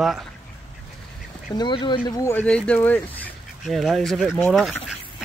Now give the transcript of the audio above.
That. And the water in the water, they do it. Yeah, that is a bit more that.